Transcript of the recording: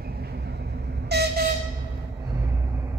(no speech)